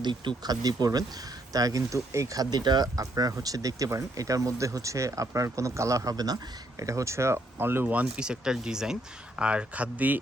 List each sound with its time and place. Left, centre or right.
0.0 s speech: right
7.9 s speech: centre